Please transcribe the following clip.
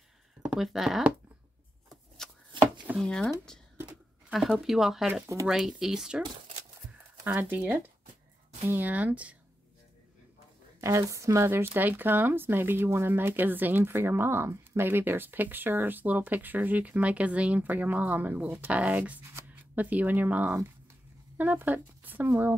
with that. And I hope you all had a great Easter. I did. And as Mother's Day comes, maybe you want to make a zine for your mom. Maybe there's pictures, little pictures you can make a zine for your mom and little tags with you and your mom. And I put some little